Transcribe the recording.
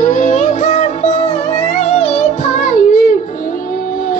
Karbong ai thai.